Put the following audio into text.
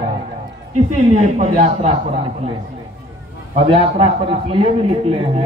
इसीलिए पदयात्रा पर निकले। पदयात्रा पर इसलिए भी निकले हैं।